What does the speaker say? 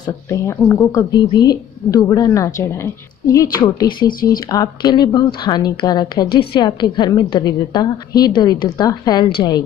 सकते हैं, उनको कभी भी दुबड़ा ना चढ़ाएं। ये छोटी सी चीज़ आपके लिए बहुत हानिकारक है, जिससे आपके घर में दरिद्रता ही दरिद्रता फैल जाएगी।